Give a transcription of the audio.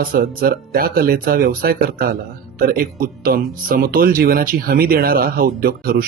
जर त्या कलेचा व्यवसाय करता आला तर एक उत्तम समतोल जीवनाची हमी देणारा हा उद्योग ठरू.